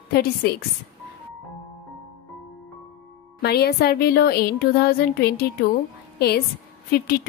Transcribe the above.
36. Maria Servillo in 2022 is 52.